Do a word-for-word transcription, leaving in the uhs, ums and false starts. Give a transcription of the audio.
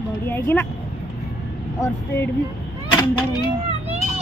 Body आएगी ना और पेट भी ठंडा रहेगा।